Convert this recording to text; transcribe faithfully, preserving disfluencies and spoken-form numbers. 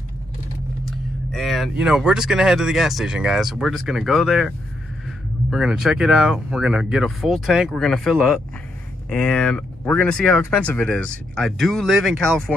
And, you know, we're just gonna head to the gas station, guys. We're just gonna go there. We're gonna check it out. We're gonna get a full tank. We're gonna fill up, and we're gonna see how expensive it is. I do live in California.